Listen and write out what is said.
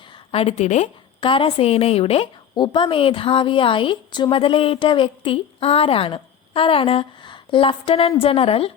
അടുത്തിടെ കരസേനയുടെ ഉപമേധാവിയായി ചുമതലയേറ്റ വ്യക്തി ആരാണ്? Lieutenant general.